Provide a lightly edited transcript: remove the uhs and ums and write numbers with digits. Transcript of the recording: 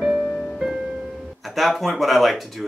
At that point, what I like to do